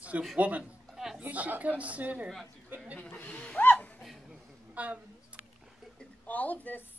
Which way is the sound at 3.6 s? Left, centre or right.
Left.